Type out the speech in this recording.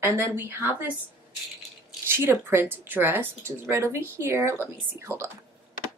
And then we have this cheetah print dress, which is right over here. Let me see, hold on.